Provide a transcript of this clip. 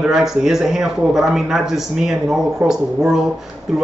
There actually is a handful, but I mean not just me, I mean all across the world, throughout.